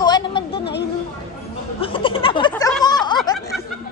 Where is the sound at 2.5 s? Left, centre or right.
Centre.